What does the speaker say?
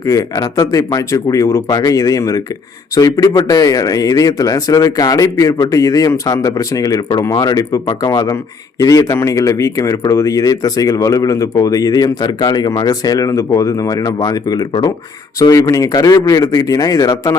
ரத்தத்தை பாய்ச்சக்கூடிய உறுப்பாக இதயம் இருக்குது. ஸோ இப்படிப்பட்ட இதயத்தில் சிலருக்கு அடைப்பு ஏற்பட்டு இதயம் சார்ந்த பிரச்சனைகள் ஏற்படும். மாரடைப்பு, பக்கவாதம், இதய தமனிகளில் வீக்கம் ஏற்படுவது, இதய தசைகள் வலுவிழந்து போவது, இதயம் தற்காலிகமாக செயலிழந்து போவது, இந்த மாதிரியான பாதிப்புகள் ஏற்படும். ஸோ இப்போ நீங்கள் கருவேப்பிலை எடுத்துக்கிட்டீங்கன்னா இது ரத்த